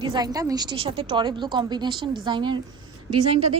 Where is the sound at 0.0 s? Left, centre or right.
Centre.